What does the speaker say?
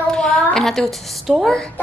And I have to go to the store.